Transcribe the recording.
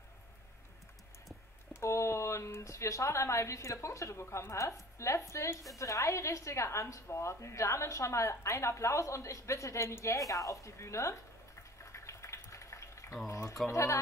Und wir schauen einmal, wie viele Punkte du bekommen hast. Letztlich 3 richtige Antworten. Damit schon mal ein Applaus und ich bitte den Jäger auf die Bühne. Oh, come on.